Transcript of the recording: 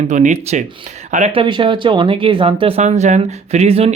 কিন্তু নিচ্ছে। আর একটা বিষয় হচ্ছে, অনেকেই জানতে চান যে ফ্রি জোন।